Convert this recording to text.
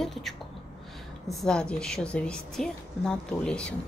Веточку сзади еще завести на ту лесенку.